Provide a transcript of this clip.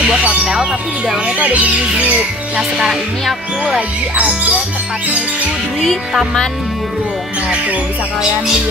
Sebuah hotel, tapi di dalamnya itu ada mini zoo. Nah, sekarang ini aku lagi ada tepatnya itu di Taman Burung. Nah, tuh bisa kalian lihat.